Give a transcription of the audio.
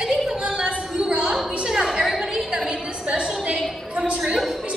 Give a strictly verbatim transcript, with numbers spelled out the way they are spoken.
I think for one last hoorah, we should have everybody that made this special day come true. We should